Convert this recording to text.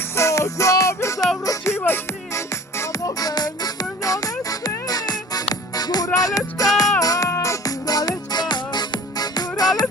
Po głowie zawróciłaś mi, a może niespełnione sny. Góraleczka, góraleczka, góraleczka.